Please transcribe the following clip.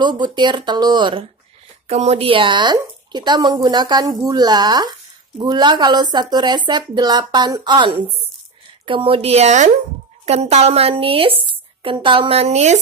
Butir telur. Kemudian kita menggunakan gula. Gula kalau satu resep 8 ons. Kemudian kental manis. Kental manis.